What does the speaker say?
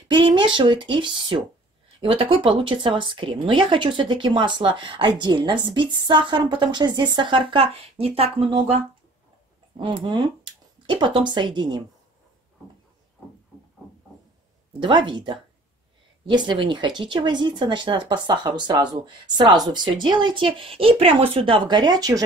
Перемешивают и все. И вот такой получится у вас крем. Но я хочу все-таки масло отдельно взбить с сахаром, потому что здесь сахарка не так много. Угу. И потом соединим. Два вида. Если вы не хотите возиться, значит, по сахару сразу все делайте. И прямо сюда в горячий уже.